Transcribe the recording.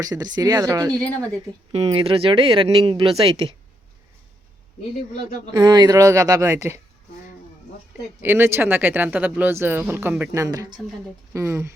ಕೊಡ್ಸಿದ್ರಿ ಸೀರೆ ಅದ್ರೊಳಗೆ. ನೀಲೇನ ಬಂದೈತಿ. ಇದ್ರ ಜೋಡಿ ರನ್ನಿಂಗ್ ಬ್ಲೌಸ್ ಐತಿ. ನೀಲಿ ಬ್ಲೌಸ್. ಹ್ಞೂ, ಇದ್ರೊಳಗೆ ಅದ ಐತ್ರಿ. ಮಸ್ತ್ ಐತಿ. ಇನ್ನೂ ಚಂದ ಆಕೈತ್ರಿ ಅಂಥದ ಬ್ಲೌಸ್ ಹೊಲ್ಕೊಂಬಿಟ್ನಂದ್ರೆ. ಚಂದ ಕಾಣ್ತೈತಿ. ಹ್ಞೂ.